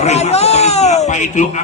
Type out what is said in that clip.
Terima kembali siapa itu?